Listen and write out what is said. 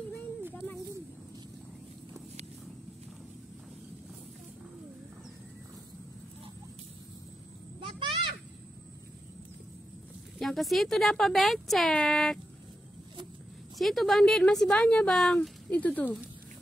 Yang ke situ dapat becek. Situ Bang Dit masih banyak, Bang. Itu tuh.